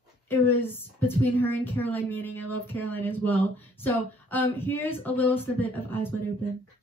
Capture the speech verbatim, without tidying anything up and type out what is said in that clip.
It was between her and Caroline Manning. I love Caroline as well. So um, here's a little snippet of Eyes Wide Open.